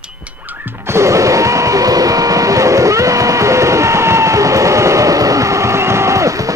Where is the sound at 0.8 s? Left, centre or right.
Right.